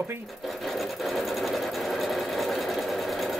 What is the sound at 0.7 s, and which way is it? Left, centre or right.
Sewing machine, centre.